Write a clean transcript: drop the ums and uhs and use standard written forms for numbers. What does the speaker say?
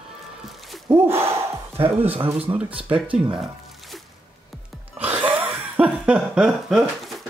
Ooh, I was not expecting that.